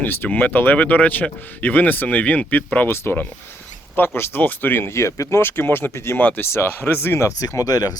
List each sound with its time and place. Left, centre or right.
0.0 s speech: left
2.9 s speech: left
5.4 s speech: left
7.4 s speech: left